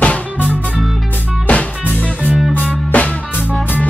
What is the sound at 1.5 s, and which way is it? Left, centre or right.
Music, left.